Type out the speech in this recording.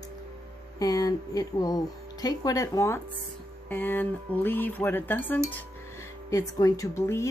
And it will take what it wants and leave what it doesn't. It's going to bleed.